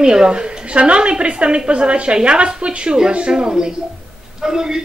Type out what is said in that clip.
Шановний представник позивача, я вас почула, шановний.